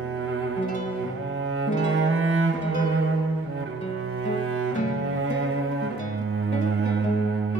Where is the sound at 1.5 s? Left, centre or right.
Right.